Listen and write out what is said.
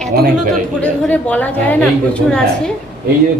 এতগুলো তো ধরে ধরে বলা যায় না, প্রচুর আছে। এই যে।